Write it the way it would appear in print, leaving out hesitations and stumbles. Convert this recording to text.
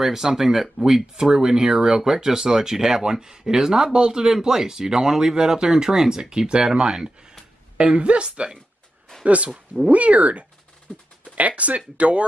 Something that we threw in here real quick just so that you'd have one. It is not bolted in place. You don't want to leave that up there in transit. Keep that in mind. And this thing, this weird exit door.